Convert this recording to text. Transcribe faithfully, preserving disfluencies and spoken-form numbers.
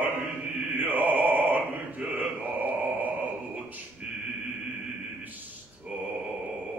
Anche la cisto.